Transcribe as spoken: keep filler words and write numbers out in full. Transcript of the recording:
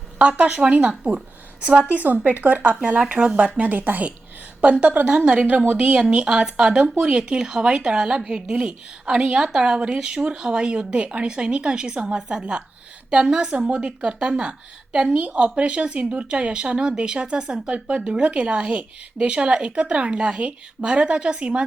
आकाशवाणी नागपूर. स्वाती सोनपेठकर आपल्याला ठळक बातम्या देत आहे. पंतप्रधान नरेंद्र मोदी यांनी आज आदमपूर येथील हवाई तळाला भेट दिली आणि या तळावरील शूर हवाई योद्धे आणि सैनिकांशी संवाद साधला. त्यांना संबोधित करताना त्यांनी ऑपरेशन सिंदूरच्या यशानं देशाचा संकल्प दृढ केला आहे, देशाला एकत्र आणलं आहे, भारताच्या सीमा.